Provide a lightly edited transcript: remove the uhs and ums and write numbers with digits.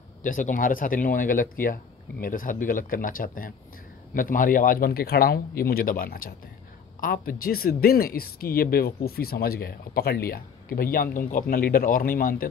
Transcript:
जैसे तुम्हारे साथ इन लोगों ने गलत किया, मेरे साथ भी गलत करना चाहते हैं। मैं तुम्हारी आवाज़ बन के खड़ा हूँ, ये मुझे दबाना चाहते हैं। आप जिस दिन इसकी ये बेवकूफ़ी समझ गए और पकड़ लिया कि भैया हम तुमको अपना लीडर और नहीं मानते।